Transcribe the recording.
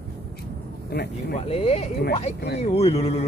Kena. Iwak le, iwak iki. Wih, lho.